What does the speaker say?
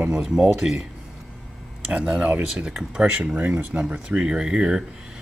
One was multi, and then obviously the compression ring is number 3 right here.